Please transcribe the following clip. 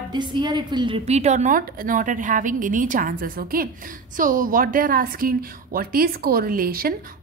This year it will repeat or not, not at having any chances. Okay, so what they are asking, what is correlation,